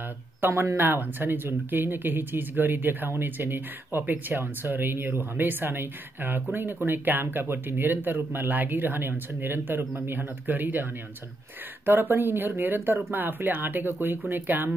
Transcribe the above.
तमन्ना भन्छ नि, जुन केही न केही चिज गरी देखाउने चाहिँ नि अपेक्षा हुन्छ र यिनीहरू हमेसा नै कुनै न कुनै कामका प्रति निरन्तर रूपमा लागिरहने हुन्छन्, निरन्तर रूपमा मेहनत गरिरहने हुन्छन्। तर पनि यिनीहरू निरन्तर रूपमा आफूले आँटेको कोही कुनै काम।